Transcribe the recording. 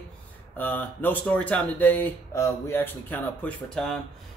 No story time today. We actually kind of pushed for time.